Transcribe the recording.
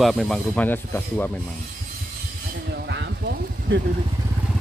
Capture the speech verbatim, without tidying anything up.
Memang rumahnya sudah tua memang. Ada yang rampung.